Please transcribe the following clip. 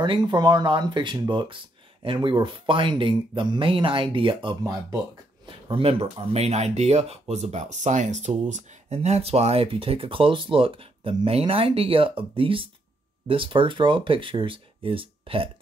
Learning from our nonfiction books, and we were finding the main idea of my book. Remember, our main idea was about science tools, and that's why if you take a close look, the main idea of this first row of pictures is pets.